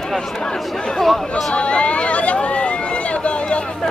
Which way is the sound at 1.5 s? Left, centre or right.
Left.